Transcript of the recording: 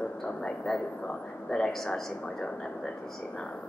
Meg velük a Beregszászi Magyar Nemzeti Színházat.